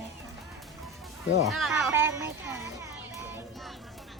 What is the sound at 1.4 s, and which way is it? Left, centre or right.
Speech, centre.